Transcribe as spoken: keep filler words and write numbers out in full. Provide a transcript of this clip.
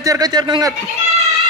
Cer, cer, ngangat.